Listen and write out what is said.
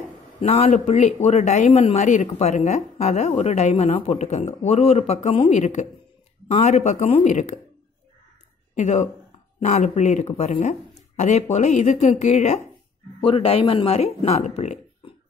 4 புள்ளி ஒரு டைமண்ட் மாதிரி இருக்குது பாருங்கள். அதை ஒரு டைமண்டாக போட்டுக்கோங்க. ஒரு ஒரு பக்கமும் இருக்குது, 6 பக்கமும் இருக்குது. இதோ 4 புள்ளி இருக்குது பாருங்கள். அதே போல் இதுக்கும் கீழே ஒரு டைமண்ட் மாதிரி 4 புள்ளி.